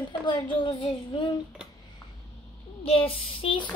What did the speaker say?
Peppa Jones's room. There's seesaw.